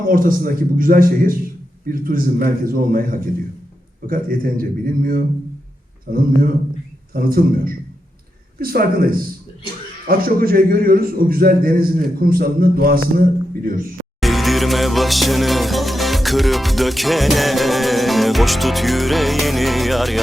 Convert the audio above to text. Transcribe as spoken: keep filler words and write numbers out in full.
Ortasındaki bu güzel şehir bir turizm merkezi olmayı hak ediyor. Fakat yeterince bilinmiyor, tanınmıyor, tanıtılmıyor. Biz farkındayız. Akçakoca'yı görüyoruz, o güzel denizini, kumsalını, doğasını biliyoruz. Eğdirme başını kırıp dökene, hoş tut yüreğini yar.